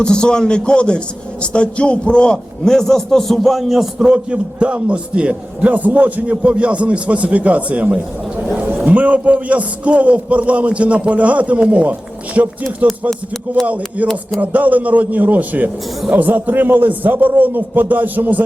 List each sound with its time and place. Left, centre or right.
0.0 s a man's voice: centre; by 12.5 s right
13.7 s a man's voice: right